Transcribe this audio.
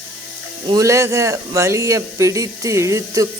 உலக வலியப் பிடித்து இழுத்துக்.